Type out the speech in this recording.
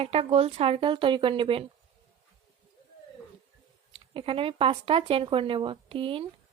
একটা গোল সার্কেল তৈরি করে নেবেন। এখানে আমি 5টা চেন করে নেব, 3।